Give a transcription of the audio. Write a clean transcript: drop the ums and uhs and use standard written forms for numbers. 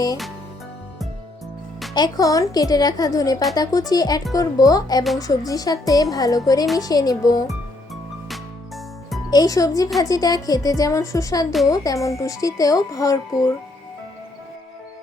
এখন কেটে রাখা ধনেপাতা কুচি অ্যাড করব এবং সবজির সাথে ভালো করে মিশিয়ে নেব। এই সবজি ভাজিটা খেতে যেমন সুস্বাদু, তেমন পুষ্টিতেও ভরপুর।